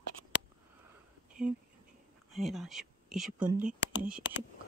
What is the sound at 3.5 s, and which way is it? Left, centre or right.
Speech, right.